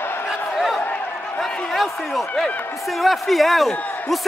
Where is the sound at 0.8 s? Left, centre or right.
Left.